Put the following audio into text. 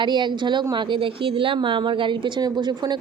গাড়ি এক ঝলক মাকে দেখিয়ে দিলাম। মা আমার গাড়ির পেছনে বসে ফোনে।